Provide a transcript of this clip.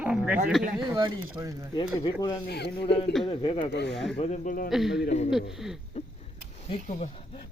એ વાડી પડી. એક ભીખુડાને, ખીનુડાને બધા ભેગા કરવા, આમ ભજન બોલાવવાનું, મજીરા વગાડવા. ભીખુભા.